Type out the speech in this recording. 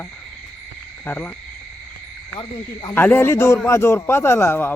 कारला. आले आले, दोरपा जोरपाच आला.